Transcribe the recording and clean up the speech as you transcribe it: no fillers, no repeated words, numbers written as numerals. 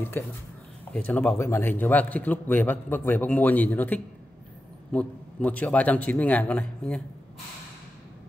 Kệ nó, để cho nó bảo vệ màn hình cho bác, chứ lúc về bác về bác mua nhìn cho nó thích. 1.390.000 con này nhé.